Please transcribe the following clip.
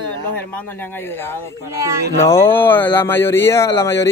Los hermanos le han ayudado para... No, la mayoría.